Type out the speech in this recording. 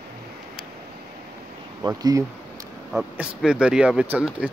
बाकी हम इस पे दरिया पे चलते।